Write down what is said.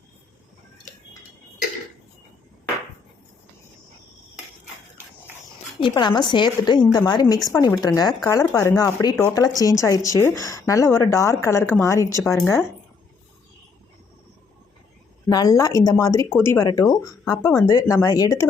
இப்போ நம்ம சேர்த்துட்டு இந்த மாதிரி மிக்ஸ் பண்ணி விட்டுருங்க. கலர் பாருங்கள், அப்படியே டோட்டலாக சேஞ்ச் ஆயிடுச்சு. நல்ல ஒரு டார்க் கலருக்கு மாறிடுச்சு பாருங்கள். நல்லா இந்த மாதிரி கொதி வரட்டும். அப்போ வந்து நம்ம எடுத்து